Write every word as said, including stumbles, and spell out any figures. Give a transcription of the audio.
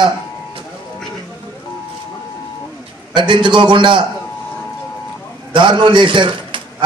పట్టించుకోకుండా దారుణం చేశారు.